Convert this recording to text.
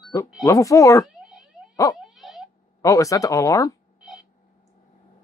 Oh, level 4! Oh! Oh, is that the alarm?